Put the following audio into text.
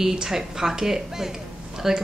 Type pocket, like a